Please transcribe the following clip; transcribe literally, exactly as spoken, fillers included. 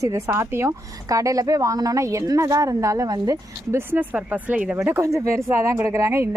இது சாத்தியம். கடையில் போய் வாங்கினோன்னா என்னதான் இருந்தாலும் வந்து பிஸ்னஸ் பர்பஸில் இதை விட கொஞ்சம் பெருசாக தான் கொடுக்குறாங்க. இந்த.